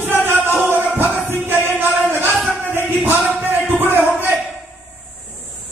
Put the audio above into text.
पूछना चाहता हूं, अगर भगत सिंह क्या ये नारे लगा सकते थे कि भारत तेरे टुकड़े होंगे?